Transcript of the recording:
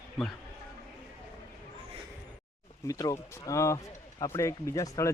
મિત્રો, આપણે એક બીજા સ્થળે.